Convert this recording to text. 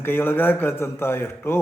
ಕೈಯೊಳಗ ಕಲಿತಂಥ ಎಷ್ಟೋ.